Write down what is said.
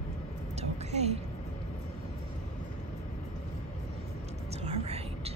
It's okay. It's all right.